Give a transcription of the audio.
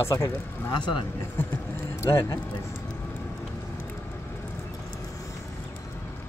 আচার খাইবেন? না, আচার আনি। যাই হ্যাঁ।